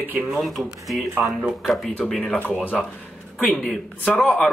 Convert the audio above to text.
Che non tutti hanno capito bene la cosa. Quindi sarò a